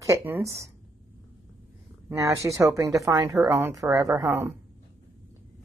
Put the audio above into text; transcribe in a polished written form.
Kittens. Now she's hoping to find her own forever home.